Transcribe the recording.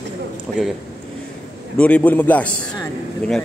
Okey. 2015 dengan.